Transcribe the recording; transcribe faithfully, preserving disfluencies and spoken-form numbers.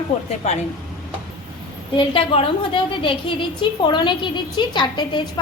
করতে পারেন। তেলটা গরম হতে হতে দেখিয়ে দিচ্ছি ফোড়নে কি দিচ্ছি। চারটে তেজপাতা।